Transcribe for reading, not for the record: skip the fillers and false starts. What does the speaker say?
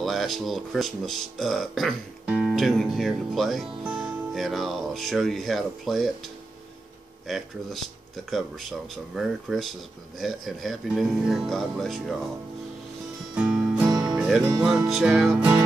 Last little Christmas tune here to play, and I'll show you how to play it after the cover song. So Merry Christmas and Happy New Year, and God bless you all. You better watch out.